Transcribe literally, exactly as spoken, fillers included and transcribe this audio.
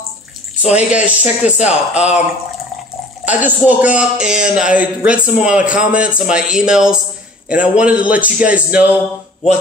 So hey guys, check this out. Um, I just woke up and I read some of my comments and my emails, and I wanted to let you guys know what